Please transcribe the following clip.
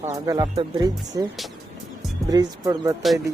આગળ આપણે બ્રિજ છે, બ્રિજ પર બતાવી દઈએ.